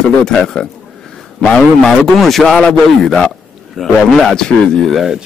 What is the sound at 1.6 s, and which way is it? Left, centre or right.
A man's voice, centre.